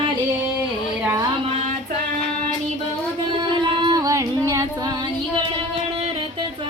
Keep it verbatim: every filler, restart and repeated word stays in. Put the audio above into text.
आले रामाचा नि बौद्ध लावण्याचा निगळगळ रथ.